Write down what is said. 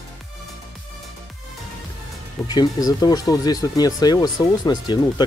В общем, из-за того, что вот здесь вот нет соосности, ну, так